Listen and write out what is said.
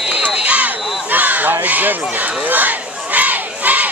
Flags everywhere. Yeah.